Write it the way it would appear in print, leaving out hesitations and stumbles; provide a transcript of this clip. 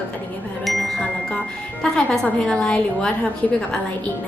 กดกระดิ่งให้แพรด้วยนะคะ แล้วก็ถ้าใครแพรสอนเพลงอะไรหรือว่าทำคลิปเกี่ยวกับอะไรอีกนะ